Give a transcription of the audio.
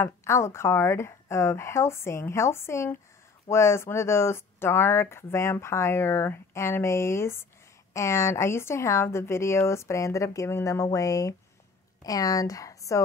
Alucard of Hellsing. Hellsing was one of those dark vampire animes, and I used to have the videos, but I ended up giving them away. And so